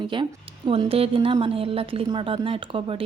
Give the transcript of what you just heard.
ಒಂದೇ ದಿನ ಮನೆಯೆಲ್ಲ ಕ್ಲೀನ್ ಮಾಡೋದನ್ನ ಇಟ್ಕೋಬೇಡಿ.